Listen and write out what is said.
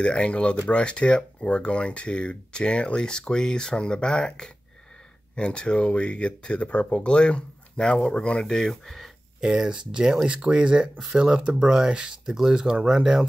The angle of the brush tip, we're going to gently squeeze from the back until we get to the purple glue. Now what we're going to do is gently squeeze it, fill up the brush. The glue is going to run down.